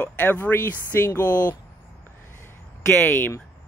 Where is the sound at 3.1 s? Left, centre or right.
Left.